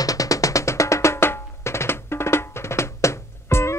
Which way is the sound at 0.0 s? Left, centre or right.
Left.